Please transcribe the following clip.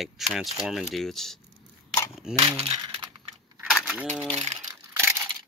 Like transforming dudes. No. No.